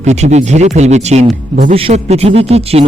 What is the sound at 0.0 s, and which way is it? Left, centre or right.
Speech, right.